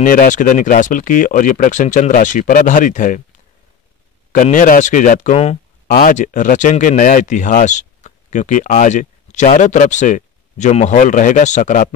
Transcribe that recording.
कन्या राशि के दैनिक राशिफल की और ये प्रेडिक्शन चंद्र राशि पर आधारित है। कन्या राशि के जातकों, आज रचेंगे नया इतिहास, क्योंकि आज चारों तरफ से जो माहौल रहेगा सकारात्मक।